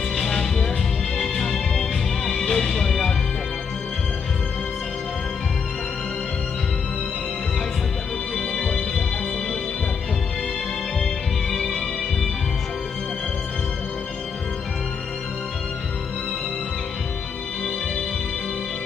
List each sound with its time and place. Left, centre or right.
0.1 s music: centre
8.4 s music: centre
11.5 s music: centre